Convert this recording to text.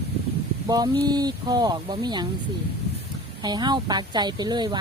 บ่มีคอกบ่มีหยังสิ ให้เฮาปักใจไปเลยว่า